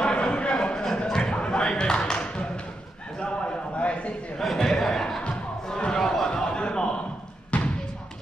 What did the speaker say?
可以可以可以。来，谢谢。可以可以。要换啊，这个。